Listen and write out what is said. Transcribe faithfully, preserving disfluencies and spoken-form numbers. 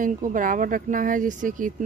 इनको बराबर रखना है, जिससे कि इतना।